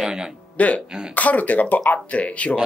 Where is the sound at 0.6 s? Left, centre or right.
Left.